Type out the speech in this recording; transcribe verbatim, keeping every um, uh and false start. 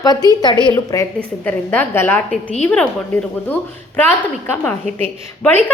ಪತಿ ತಡೆಯಲು ಪ್ರಯತ್ನಿಸಿದ್ದರಿಂದ ಗಲಾಟೆ ತೀವ್ರಗೊಂಡಿರುವುದು ಪ್ರಾಥಮಿಕ ಮಾಹಿತಿ. ಬಳಿಕ.